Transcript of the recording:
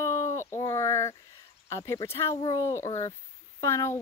Or a paper towel roll or a funnel.